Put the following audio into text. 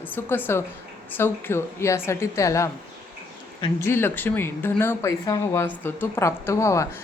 सुख सौख्य यासाठी त्याला जी लक्ष्मी, धन, पैसा हवा असतो तो प्राप्त व्हावा.